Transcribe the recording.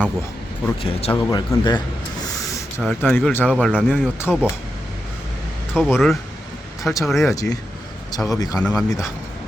하고 그렇게 작업을 할 건데, 자, 일단 이걸 작업하려면 이 터보를 탈착을 해야지 작업이 가능합니다.